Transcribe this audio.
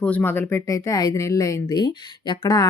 పూజ మొదలుపెట్టయితే 5 నెలలయింది. ఎక్కడ.